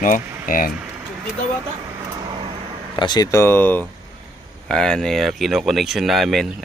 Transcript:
No? Ayan. Tapos ito, ayan, kino-connection namin.